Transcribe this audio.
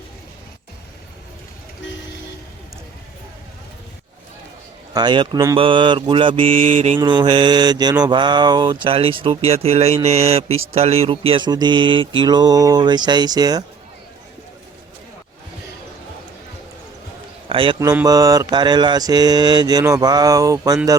આ એક નંબર ગુલાબી રીંગણું છે, જેનો ભાવ 40 રૂપિયાથી લઈને 45 રૂપિયા સુધી કિલો વેચાય છે. આ એક નંબર કારેલા છે, જેનો ભાવ 15.